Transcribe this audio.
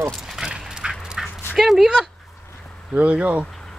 Get him, Diva! Here they go.